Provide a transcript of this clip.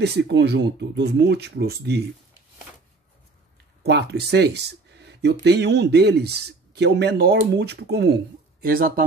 Esse conjunto dos múltiplos de 4 e 6, eu tenho um deles que é o menor múltiplo comum, exatamente.